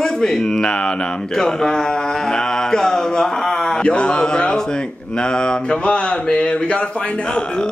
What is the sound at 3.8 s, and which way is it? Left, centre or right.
Speech, left.